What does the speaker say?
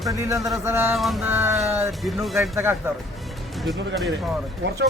ಇಲ್ಲ ಅಂದ್ರೆ ಸರ ಒಂದು 150 ಗಾಡಿ ತಗ ಆಗ್ತಾವ್ರಿ. 150 ಗಾಡಿ ರೀ. ಹ್ಞೂ ರೀ. ವರ್ಷ.